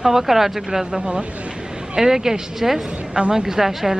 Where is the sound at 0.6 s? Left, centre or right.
Right.